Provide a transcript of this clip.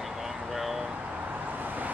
Along well.